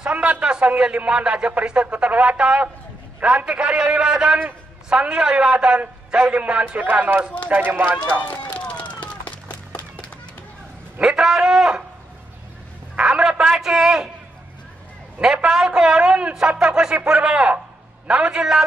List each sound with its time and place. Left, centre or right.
0.0 s a sound: right
0.4 s speech: right
8.2 s run: left
11.0 s a man's voice: centre
12.9 s a sound: right
15.1 s a man's voice: right